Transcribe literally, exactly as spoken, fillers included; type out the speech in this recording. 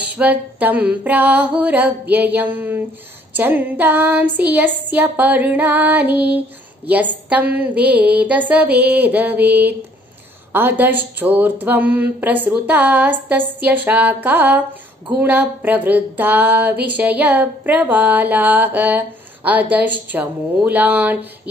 अश्वत्थं प्राहुरव्ययम्। छन्दांसि यस्य पर्णानि यस्तं वेद स वेदवित्। अधश्चोर्ध्वं प्रसृतास्तस्य शाखा गुणप्रवृद्धा विषयप्रवालाः। अधश्च मूलान्।